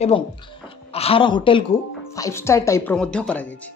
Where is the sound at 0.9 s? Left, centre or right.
Centre.